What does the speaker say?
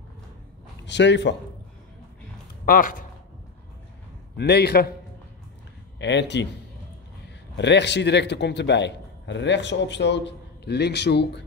7, 8, 9 en 10. Rechts directe komt erbij. Rechtse opstoot, linkse hoek.